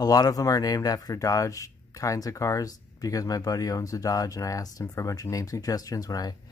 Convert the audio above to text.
A lot of them are named after Dodge kinds of cars because my buddy owns a Dodge and I asked him for a bunch of name suggestions when I